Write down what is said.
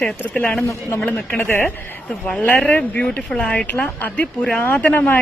ക്ഷേത്രത്തിലാണ് നമ്മൾ നിൽക്കുന്നത്. ഇത് വളരെ ബ്യൂട്ടിഫുൾ ആയിട്ടുള്ള അതിപുരാതനമായ.